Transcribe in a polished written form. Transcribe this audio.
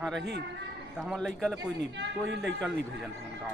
रही तो हमन लइका ला कोई लइका नहीं भेजन हमन गाँव।